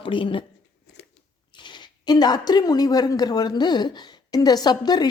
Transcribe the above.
அப்படின்னு. இந்த அத்ரி முனிவருங்கிறவர் வந்து இந்த சப்த